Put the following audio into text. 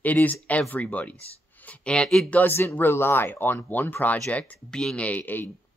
It is everybody's. And it doesn't rely on one project being a